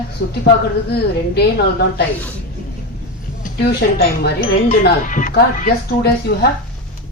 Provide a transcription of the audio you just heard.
சுத்தி பார்க்கறதுக்கு ரெண்டே நாள் தான் time. Tuition time மாதிரி 2 நாள். Just 2 days you have.